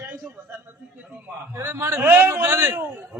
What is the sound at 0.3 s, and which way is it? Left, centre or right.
Music, right.